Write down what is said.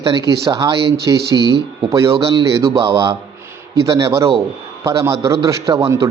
ఇతనికి సహాయం చేసి ఉపయోగం లేదు బావా. ఇతనెవరో పరమ దురదృష్టవంతుడి.